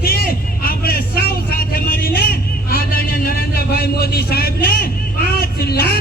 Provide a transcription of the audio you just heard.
આપણે સૌ સાથે મળીને આદરણીય નરેન્દ્રભાઈ મોદી સાહેબને 5 લાખ.